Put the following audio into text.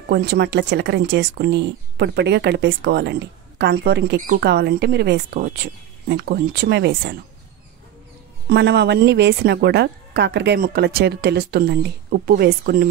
కొంచెం అట్లా చిలకరించేసుకుని పొడి పొడిగా కలిపేసుకోవాలండి. కార్న్ఫ్లోర్ ఇంకెక్కువ కావాలంటే మీరు వేసుకోవచ్చు, నేను కొంచెమే వేశాను. మనం అవన్నీ వేసినా కూడా కాకరకాయ ముక్కల చేదు తెలుస్తుందండి. ఉప్పు వేసుకుని.